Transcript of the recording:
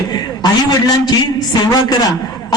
आई वडिलांची सेवा करा.